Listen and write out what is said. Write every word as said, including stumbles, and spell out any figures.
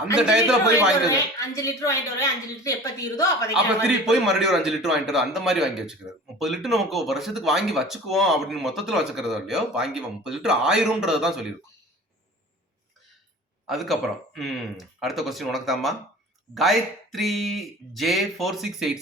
அந்த டயத்துல போய் வாங்கிட்டு வருவேன். அஞ்சு லிட்டர் வாங்கிட்டு வருவேன். அஞ்சு லிட்டர் எப்ப தீருதோ அப்ப அப்ப திருப்பி போய் மறுபடியும் ஒரு அஞ்சு லிட்டர் வாங்கிட்டு வரது, அந்த மாதிரி வாங்கி வச்சுக்கிறது. முப்பது லிட்டர் நமக்கு ஒரு வருஷத்துக்கு வாங்கி வச்சுக்குவோம் அப்படின்னு மொத்தத்துல வச்சுக்கிறதோ இல்லையோ, வாங்கி முப்பது லிட்டர் ஆயிரும்ன்றதை தான் சொல்லியிருக்கோம். அதுக்கப்புறம் ம் அடுத்த கொஸ்டின் உனக்கு தாம்மா. Gayathri J four six eight.